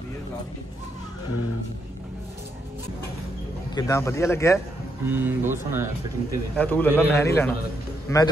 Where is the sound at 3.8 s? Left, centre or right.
Centre.